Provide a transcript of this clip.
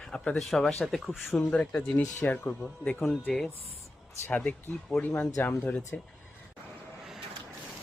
আপনাদের সবার সাথে খুব সুন্দর একটা জিনিস শেয়ার করব। দেখুন যে ছাদে কি পরিমাণ জাম ধরেছে।